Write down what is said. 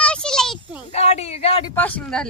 मावशीला येत नाही. गाडी गाडी पासिंग झाली.